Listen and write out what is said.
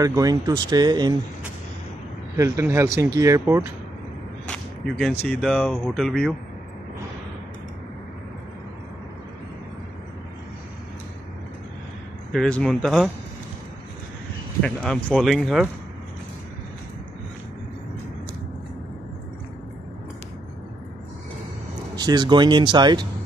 Are going to stay in Hilton Helsinki Airport. You can see the hotel view. Here is Muntaha and I'm following her. She is going inside.